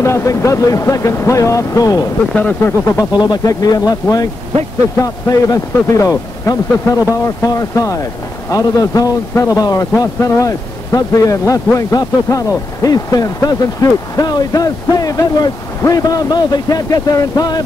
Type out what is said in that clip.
Nothing, Dudley's second playoff goal. The center circle for Buffalo. McKechnie in left wing. Takes the shot, save Esposito. Comes to Sedlbauer, far side. Out of the zone, Sedlbauer across center ice. Sudsy in left wing, drops O'Connell. He spins, doesn't shoot. Now he does save Edwards. Rebound, Mulvey can't get there in time.